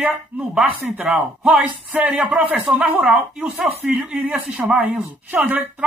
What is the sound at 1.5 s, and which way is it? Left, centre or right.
Speech, right.